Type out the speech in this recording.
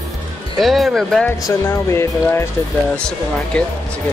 And we're back, so now we've arrived at the supermarket. As you can